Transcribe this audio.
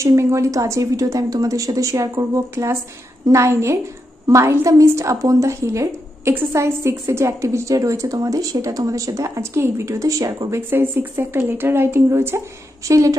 Bengali. তো আজকের ভিডিওতে আমি তোমাদের সাথে শেয়ার করব class 9-এর Mild the Mist Upon the হিলের এক্সারসাইজ 6-এ যে অ্যাক্টিভিটিটা রয়েছে তোমাদের, সেটা তোমাদের সাথে আজকে এই ভিডিওতে শেয়ার করবো। এক্সারসাইজ 6-এ একটা লেটার রাইটিং রয়েছে, সেই লেটার